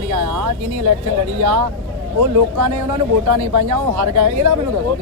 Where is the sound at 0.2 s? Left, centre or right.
Right.